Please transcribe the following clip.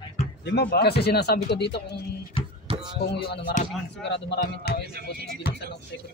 Lima ba? Kasi sinasabi ko dito kung yung ano, maraming, sigurado maraming tao yun. Buti nga binuksan ng.